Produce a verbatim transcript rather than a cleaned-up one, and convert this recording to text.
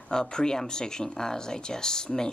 uh, preamp section, as I just mentioned.